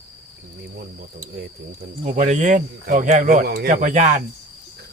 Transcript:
นิมนต์บ่ต้องเอ่ยถึงเพิ่น บ่ได้ยินบอกแห้งโลดจะประยาน